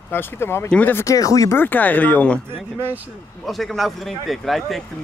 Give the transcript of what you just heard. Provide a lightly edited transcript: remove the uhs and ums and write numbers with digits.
Nou, schiet hem maar. Je moet even een keer een goede beurt krijgen, die jongen. Die mensen, als ik hem nou voor erin tik, hij tikt hem.